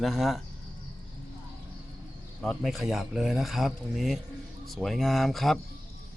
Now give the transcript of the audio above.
นะฮะ น็อตไม่ขยับเลยนะครับ ตรงนี้สวยงามครับ